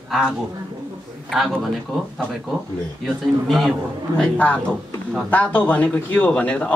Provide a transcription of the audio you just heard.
आगो, आगो भनेको तपाईँको यो चाहिँ मे हो है, तातो। तातो भनेको के हो भनेको त।